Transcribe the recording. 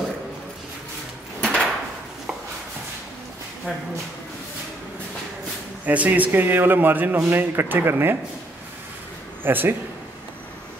ऐसे ही इसके ये वाले मार्जिन हमने इकट्ठे करने हैं ऐसे।